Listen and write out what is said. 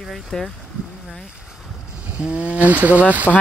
Right there, on the right. And to the left behind.